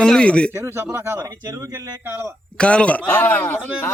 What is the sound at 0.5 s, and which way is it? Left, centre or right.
Speech, right.